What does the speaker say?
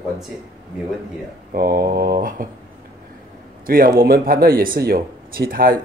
关节没有问题的。哦，对呀，我们 partner 也是有其他。